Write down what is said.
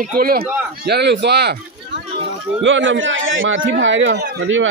ကိုလို့ ရလို့သွား လို့ နမထိဖိုင်တော့ မထိဖိုင်။